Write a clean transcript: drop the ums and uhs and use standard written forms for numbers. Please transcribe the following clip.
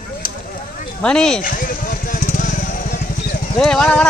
மணி ஏய் வாடா வாடா.